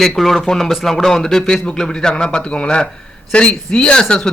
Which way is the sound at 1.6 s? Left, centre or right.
Left.